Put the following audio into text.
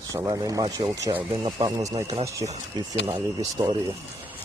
Шалений матч ЛЧ, один, напевно, з найкращих півфіналів в історії.